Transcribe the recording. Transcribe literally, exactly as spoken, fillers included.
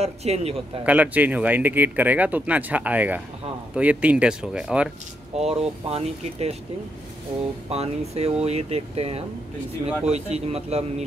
Change होता है, colour change होगा, इंडिकेट करेगा तो उतना अच्छा आएगा। हाँ। तो ये तीन टेस्ट हो गए। और और वो पानी की टेस्टिंग, वो पानी से वो ये देखते हैं हम कि इसमें कोई चीज़ मतलब।